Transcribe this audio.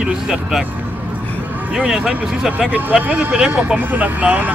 Ndio sisi hatutaki. Hiyo unyanyasaji ndio sisi hatutaki. Hatuwezi pelekwa kwa mtu na tunaona.